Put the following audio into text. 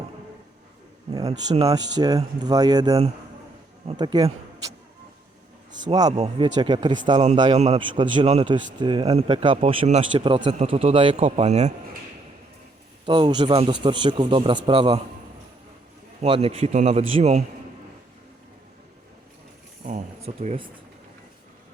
Nie wiem, 13, 2, 1. No takie słabo. Wiecie, jak ja krystalon daję, on ma na przykład zielony, to jest NPK po 18%, no to to daje kopa, nie? To używałem do storczyków, dobra sprawa. Ładnie kwitną nawet zimą. O, co tu jest?